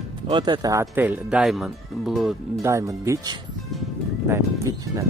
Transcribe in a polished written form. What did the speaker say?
Вот это отель Diamond Blue Diamond Beach. Diamond Beach, да.